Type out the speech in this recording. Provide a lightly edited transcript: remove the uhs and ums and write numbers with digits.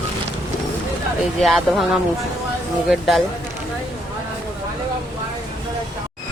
এই যে আধ ভাঙা মুগের ডাল।